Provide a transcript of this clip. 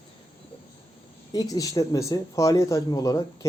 X işletmesi faaliyet hacmi olarak.